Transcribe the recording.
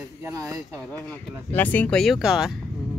Ya no es Isabeló, sino que la 5 yuca va.